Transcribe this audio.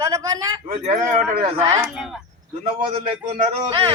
ఇప్పుడు జనం ఏమంటాడు తెలుసా? దున్నపోతులు ఎక్కువ ఉన్నారు.